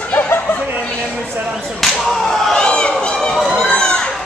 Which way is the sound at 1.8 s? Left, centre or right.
Centre.